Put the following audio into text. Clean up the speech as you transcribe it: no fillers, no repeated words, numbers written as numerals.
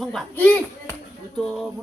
সংবাদ। কি? তুই তো।